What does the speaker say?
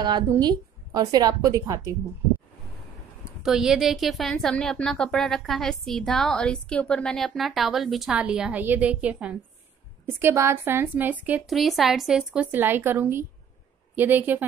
लगा दूंगी और फिर आपको दिखाती हूँ। तो ये देखिए फ्रेंड्स, हमने अपना कपड़ा रखा है सीधा और इसके ऊपर मैंने अपना टॉवल बिछा लिया है। ये देखिए फ्रेंड्स, इसके बाद फ्रेंड्स मैं इसके 3 साइड से इसको सिलाई करूंगी। ये देखिए।